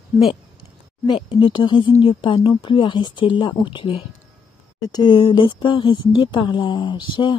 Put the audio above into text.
Mais ne te résigne pas non plus à rester là où tu es. Ne te laisse pas résigner par la chair.